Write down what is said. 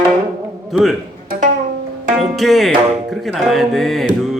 둘. 오케이. 그렇게 나가야 돼. 둘.